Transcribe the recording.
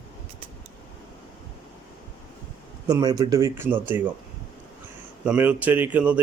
നമ്മെ വിടുവിക്കുന്ന ദൈവം, നമ്മെ ഉദ്ധരിക്കുന്ന.